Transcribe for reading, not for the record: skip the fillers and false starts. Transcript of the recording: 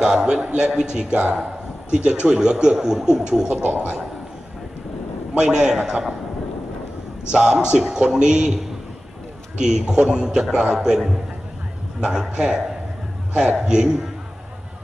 การและวิธีการที่จะช่วยเหลือเกื้อกูลอุ้มชูเขาต่อไป ไม่แน่นะครับ30 คนนี้ กี่คนจะกลายเป็น นายแพทย์ แพทย์หญิง